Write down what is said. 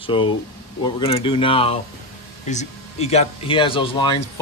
So what we're gonna do now is he has those lines